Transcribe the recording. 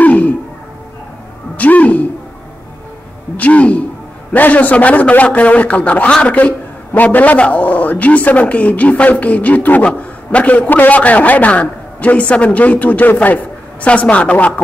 G, G. Meeshan Soomaalida dhawaaqeeda way qaldaan. Waxaan arkay mobilada oo G7-ka iyo G5-ka iyo G2-ga markay ku dhawaaqayaan waxay dhahaan J7, J2, J5. Saas maaha dhawaaqa.